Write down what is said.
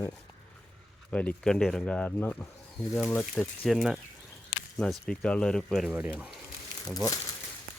വലിക്കേണ്ടി വരും. കാരണം ഇത് നമ്മളെ തെച്ചി തന്നെ നശിപ്പിക്കാനുള്ളൊരു പരിപാടിയാണ്. അപ്പോൾ.